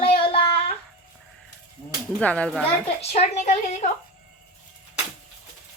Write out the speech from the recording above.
जाणार जाणार. शर्ट निकाल के दिखाओ.